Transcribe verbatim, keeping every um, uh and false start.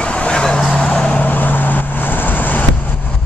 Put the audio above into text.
Look at this.